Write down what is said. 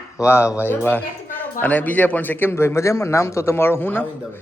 વાહ ભાઈ વાહ. અને બીજા પણ છે. કેમ ભાઈ, મજામાં? નામ તો તમારું શું નામ?